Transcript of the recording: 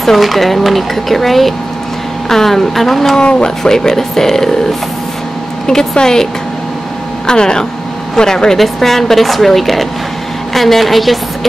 So good when you cook it right. I don't know what flavor this is. I think it's like, I don't know, whatever this brand, but it's really good. And then I just,